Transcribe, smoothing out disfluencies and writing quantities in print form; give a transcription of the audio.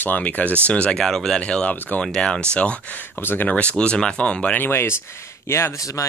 Long because as soon as I got over that hill, I was going down, so I wasn't going to risk losing my phone. But anyways, yeah, this is my